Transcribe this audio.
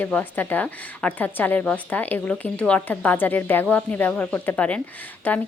বস্তাটা, অর্থাৎ চালের বস্তা, এগুলো কিন্তু অর্থাৎ বাজারের ব্যাগও আপনি ব্যবহার করতে পারেন। তো আমি